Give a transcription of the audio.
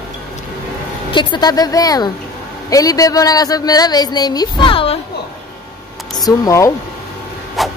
O que que você tá bebendo? Ele bebeu o negócio pela primeira vez, nem me fala. Sumol?